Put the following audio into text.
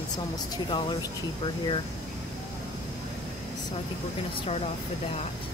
It's almost $2 cheaper here. So I think we're going to start off with that.